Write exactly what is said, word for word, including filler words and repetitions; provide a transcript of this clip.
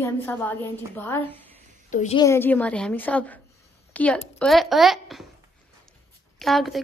Hemi साहब आ गए हैं जी बाहर। तो ये हैं जी हमारे हैमी साहब की। ओए ओए क्या?